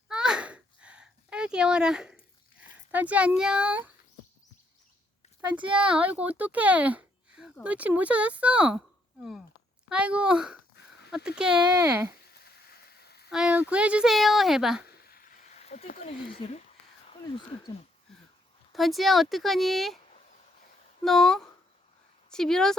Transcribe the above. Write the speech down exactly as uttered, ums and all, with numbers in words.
아, 아유 귀여워라. 더지 안녕. 더지야, 아이고 어떡해. 너 집 못 찾았어? 응. 아이고 어떡해. 아유 구해주세요 해봐. 어떻게 꺼내주지 쟤를? 꺼내줄 수가 없잖아. 더지야 어떡하니? 너 집 잃어서.